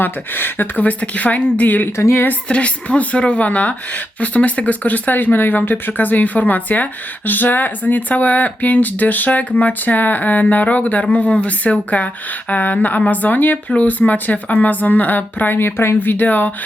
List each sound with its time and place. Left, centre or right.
0.0 s speech: left
2.0 s speech: left
2.5 s speech: left